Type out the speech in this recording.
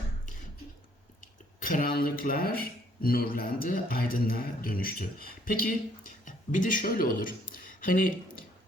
Karanlıklar nurlandı, aydınlığa dönüştü. Peki bir de şöyle olur. Hani